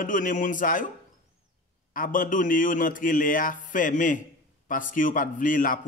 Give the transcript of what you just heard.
Abandone moun sa yo, abandone yo nan trelè a fèmen paske yo pat vle la.